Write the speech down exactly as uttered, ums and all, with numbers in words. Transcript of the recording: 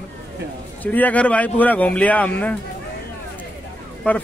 चिड़ियाघर भाई पूरा घूम लिया हमने। पर।